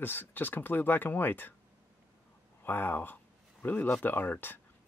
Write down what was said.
It's just completely black and white. Wow. Really love the art.